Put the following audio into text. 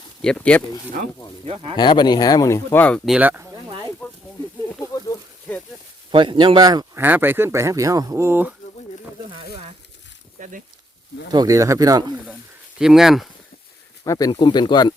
เก็บเก็บ หาบัดนี้หาหมองนี่เพราะนี่ละ พอยังบ้าหาไปขึ้นไปแห้งผีเฮาโอ้ โชคดีแล้วครับพี่น้อง ทีมงาน มาเป็นกลุ่มเป็นก้อน